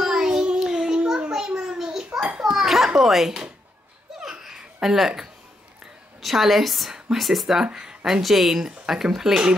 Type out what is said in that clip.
Cat boy. And look, Chalice, my sister, and Jean are completely